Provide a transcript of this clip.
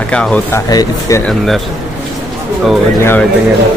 क्या होता है इसके अंदर। और यहाँ बैठेंगे।